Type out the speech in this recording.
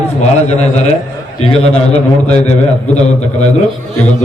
ಬಹಳ ಜನ ಇದ್ದಾರೆ. ಟಿವಿ ಎಲ್ಲ ನಾವೆಲ್ಲ ನೋಡ್ತಾ ಇದ್ದೇವೆ. ಅದ್ಭುತವಾದಂತ ಕಲಾವಿದರು. ಈಗೊಂದು.